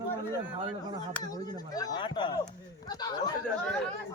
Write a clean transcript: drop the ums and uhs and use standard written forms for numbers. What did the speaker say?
ভালো।